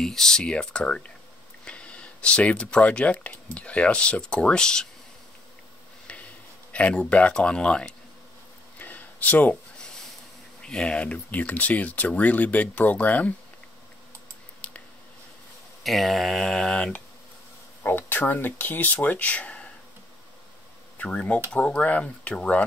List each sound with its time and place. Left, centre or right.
0.0 s speech: centre
6.7 s speech: centre
8.7 s a sound: left
9.8 s a sound: centre
10.6 s speech: centre
14.6 s a sound: centre
15.8 s speech: centre
17.8 s speech: left
21.0 s speech: centre